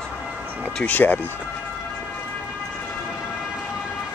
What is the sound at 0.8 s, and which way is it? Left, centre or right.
Speech, left.